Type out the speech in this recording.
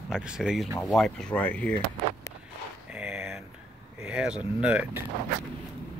Like I said, I use my wipers right here, and it has a nut.